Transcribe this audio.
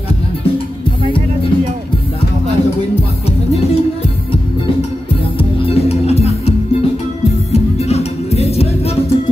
ทำไมแค่นาทีเดียว ดาวอาจจะเว้นวรรคไปสักนิดนึงนะ ยังไม่ไหลเลยนะ เรียนเชิญครับ